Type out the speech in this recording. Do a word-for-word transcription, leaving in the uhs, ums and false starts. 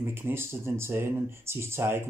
Mit knisternden Zähnen sich zeigen.